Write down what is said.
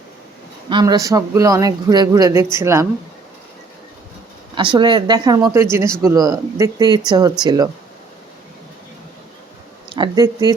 আমরা সবগুলো অনেক ঘুরে ঘুরে দেখছিলাম। আসলে দেখার মতোই জিনিসগুলো দেখতে ইচ্ছা হচ্ছিল, আর দেখতে।